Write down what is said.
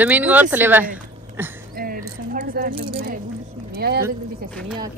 जमीन को अर्थ लेवा।